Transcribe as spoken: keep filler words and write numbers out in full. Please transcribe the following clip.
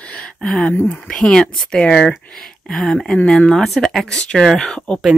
um, pants there, um, and then lots of extra open